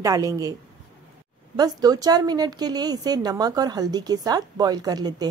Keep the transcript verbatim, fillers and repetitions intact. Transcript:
डालेंगे। बस दो चार मिनट के लिए इसे नमक और हल्दी के साथ बॉईल कर लेते हैं।